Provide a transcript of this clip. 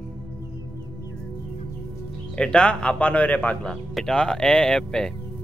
এটা আপা নয় রে পাগলা, এটা AFA।